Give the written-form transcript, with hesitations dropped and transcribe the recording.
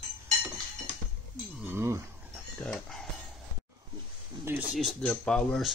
Like that. This is the power.